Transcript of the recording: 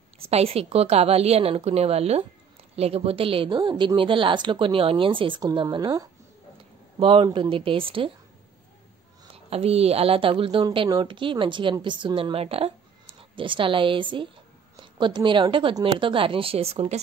Spice ఎక్కువ కావాలి అని అనుకునే వాళ్ళు, లేకపోతే లేదు. దీని మీద లాస్ట్లో కొన్ని ఆనియన్స్ వేసుకుందాం మనం, బాగుంటుంది టేస్ట్. అవి అలా తగులుతూ ఉంటే నోటికి మంచిగా అనిపిస్తుంది అనమాట. జస్ట్ అలా వేసి కొత్తిమీర ఉంటే కొత్తిమీరతో గార్నిష్ చేసుకుంటే.